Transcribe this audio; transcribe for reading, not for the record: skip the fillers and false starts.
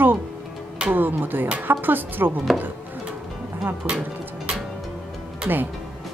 Strobe mode예요. Half strobe mode. 하나 보여드릴게요. 네.